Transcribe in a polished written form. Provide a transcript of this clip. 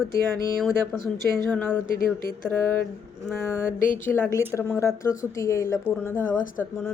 होती आणि उद्यापासून चेंज होणार होती ड्युटी. तर डेची लागली तर मग रात्रच होती यायला पूर्ण 10 वाजतात म्हणून.